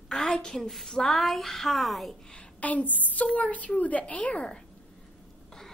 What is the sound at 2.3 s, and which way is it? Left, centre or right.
A woman's voice, left.